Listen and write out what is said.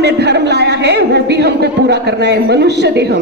ने धर्म लाया है, वो भी हमको पूरा करना है मनुष्य देह।